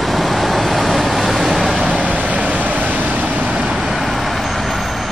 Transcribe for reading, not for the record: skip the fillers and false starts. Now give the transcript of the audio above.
(no speech)